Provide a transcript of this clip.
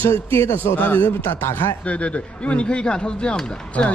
车跌的时候，它就打开。对对对，因为你可以看它是这样子的，这样。